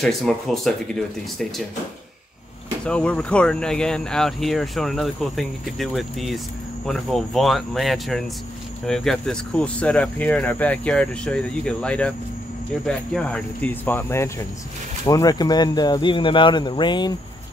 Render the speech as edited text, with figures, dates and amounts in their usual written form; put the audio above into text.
Show you some more cool stuff you can do with these. Stay tuned. So we're recording again out here, showing another cool thing you could do with these wonderful Vontlanterns. And we've got this cool setup here in our backyard to show you that you can light up your backyard with these Vont lanterns. I wouldn't recommend leaving them out in the rain.